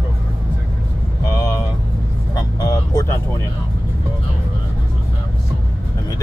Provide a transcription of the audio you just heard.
From Port Antonio. I mean,